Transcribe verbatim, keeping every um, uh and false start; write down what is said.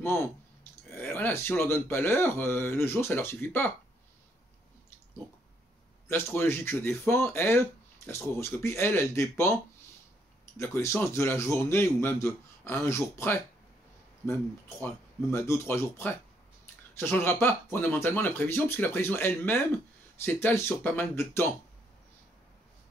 Euh, voilà, si on leur donne pas l'heure, euh, le jour, ça leur suffit pas. Donc, l'astrologie que je défends, elle, l'astroroscopie, elle, elle dépend de la connaissance de la journée ou même de à un jour près, même trois, même à deux, trois jours près. Ça ne changera pas fondamentalement la prévision, puisque la prévision elle-même s'étale sur pas mal de temps.